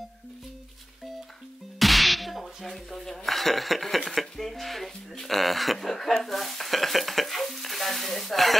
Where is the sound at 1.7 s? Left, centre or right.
Centre.